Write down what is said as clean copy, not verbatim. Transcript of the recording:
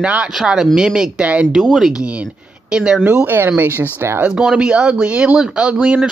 Not try to mimic that and do it again in their new animation style. It's going to be ugly. It looked ugly in the